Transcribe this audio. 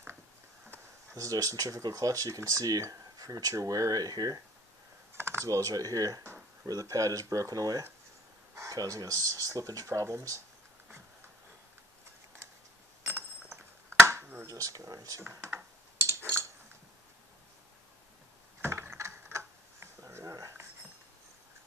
This is our centrifugal clutch. You can see premature wear right here, as well as right here where the pad is broken away, causing us slippage problems. And we're just going to, there we are.